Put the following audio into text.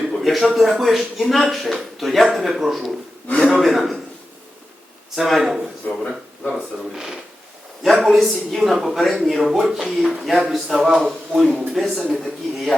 Якщо ти рахуєш інакше, то я тебе прошу, не роби на мене. Це май на увазі. Добре, зараз це вирішимо. Я коли сидів на попередній роботі, я діставав уйму писань, такі, як я.